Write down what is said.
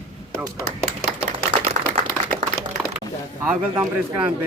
నమస్కారం. ఆగుల.